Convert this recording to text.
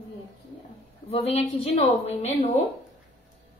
Vou vir aqui de novo em menu.